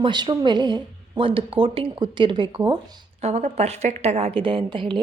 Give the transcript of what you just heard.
Mushroom ಮೇಲೆ ಒಂದು coating ಕೂತಿರಬೇಕು, ಆವಾಗ ಪರ್ಫೆಕ್ಟಾಗಿ ಆಗಿದೆ ಅಂತ ಹೇಳಿ.